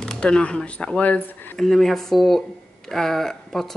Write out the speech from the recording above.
Don't know how much that was. And then we have 4 bottles.